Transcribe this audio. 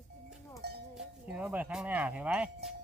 ที่มาเบิ่งข้างหน้าเห็นไหม